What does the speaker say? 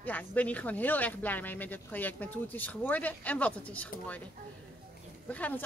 Ja, ik ben hier gewoon heel erg blij mee met dit project, met hoe het is geworden en wat het is geworden. We gaan het